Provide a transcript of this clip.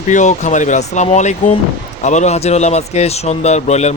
প্রিয় খামারি, আসসালামু আলাইকুম। আবারও হাজির হলাম আজকে সন্ধ্যার ব্রয়লার।